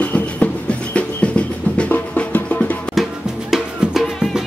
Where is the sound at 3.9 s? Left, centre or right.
Centre.